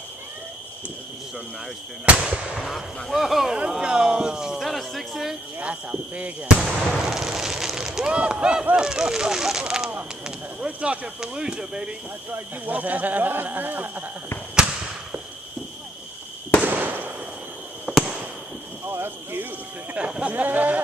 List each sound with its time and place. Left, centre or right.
2.2 s speech: centre
3.1 s speech: centre
3.4 s speech: centre
4.6 s speech: centre
5.6 s speech: right
6.4 s speech: centre
7.1 s a sound: centre
8.1 s speech: right
10.2 s speech: right
12.6 s speech: right
16.6 s fireworks: right
17.9 s fireworks: right
18.9 s clip-clop: right
20.2 s speech: right